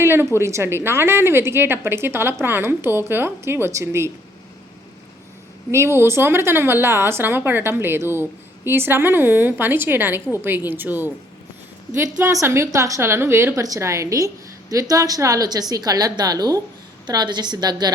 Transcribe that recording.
ఖాళీలను పూరించండి. నాణాన్ని వెతికేటప్పటికి తల ప్రాణం తోకకి వచ్చింది. నీవు సోమరితనం వల్ల శ్రమ పడటం లేదు. ఈ శ్రమను పని చేయడానికి ఉపయోగించు. ద్విత్వ సంయుక్తాక్షరాలను వేరుపరిచి రాయండి. ద్విత్వాక్షరాలు వచ్చేసి కళ్ళద్దాలు, తర్వాత వచ్చేసి దగ్గర.